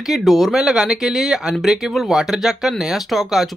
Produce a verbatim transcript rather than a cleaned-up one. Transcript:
की डोर में लगाने के लिए ये अनब्रेकेबल वाटर जग का नया स्टॉक आ चुका।